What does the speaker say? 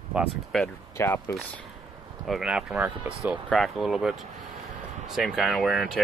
Plastic bed cap is of an aftermarket, but still cracked a little bit. Same kind of wear and tear.